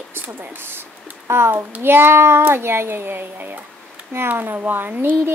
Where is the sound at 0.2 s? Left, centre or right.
Right.